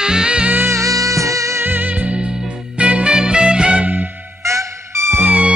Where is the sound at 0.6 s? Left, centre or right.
Right.